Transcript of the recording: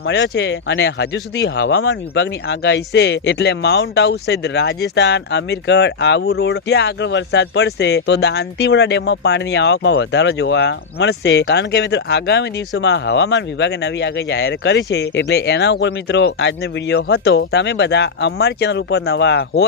મળ્યો છે અને હજુ સુધી હવામાન વિભાગની આગાહી છે એટલે માઉન્ટ આબુ સહિત રાજસ્થાન, અમીરગઢ, આબુ રોડ ત્યાં આગળ વરસાદ પડશે તો દાંતીવાડા ડેમમાં પાણીની આવકમાં વધારો જોવા મળશે. કારણ કે મિત્રો, આગામી દિવસોમાં હવામાન વિભાગે નવી આગાહી જાહેર કરી છે, એટલે એના ઉપર મિત્રો આજનો વિડીયો હતો. તમે બધા અમારી ચેનલ ઉપર નવા હોય.